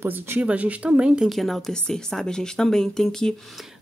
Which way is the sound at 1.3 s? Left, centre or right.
Centre.